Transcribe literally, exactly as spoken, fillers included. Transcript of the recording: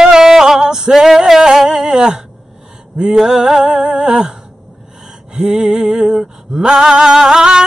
Oh, Savior, hear my